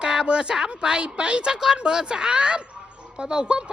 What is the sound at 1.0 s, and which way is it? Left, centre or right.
A woman's voice, right.